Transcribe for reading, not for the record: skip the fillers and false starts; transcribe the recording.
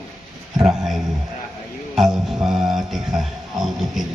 Rahayu. Al-Fatihah. A'udzu.